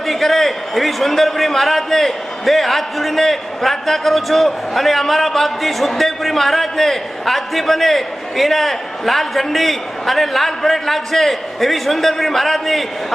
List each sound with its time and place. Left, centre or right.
0.0 s a man's voice: centre